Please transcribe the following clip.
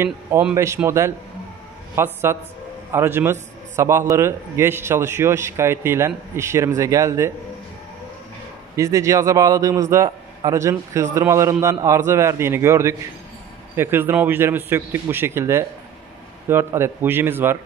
2015 model Passat aracımız sabahları geç çalışıyor şikayetiyle iş yerimize geldi. Biz de cihaza bağladığımızda aracın kızdırmalarından arıza verdiğini gördük. Ve kızdırma bujilerimizi söktük bu şekilde. 4 adet bujimiz var.